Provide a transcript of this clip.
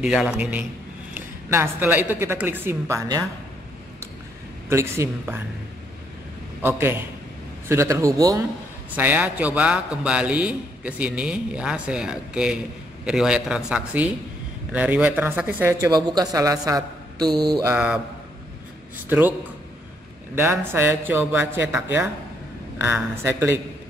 Di dalam ini. Nah, setelah itu kita klik simpan ya. Klik simpan. Oke, sudah terhubung. Saya coba kembali ke sini ya, saya ke riwayat transaksi. Nah, riwayat transaksi saya coba buka salah satu struk dan saya coba cetak ya. Nah, saya klik.